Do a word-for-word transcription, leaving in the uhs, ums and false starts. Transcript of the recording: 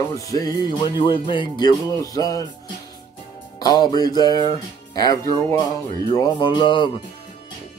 See when you're with me, give a little sign. I'll be there after a while. You are my love.